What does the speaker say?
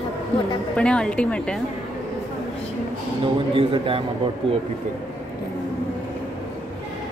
पण हे अल्टिमेट आहे. No one gives a damn about poor people.